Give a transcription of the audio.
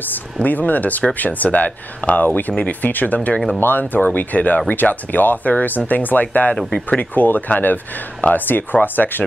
Leave them in the description so that we can maybe feature them during the month, or we could reach out to the authors and things like that. It would be pretty cool to kind of see a cross-section.